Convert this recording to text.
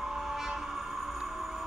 (no speech)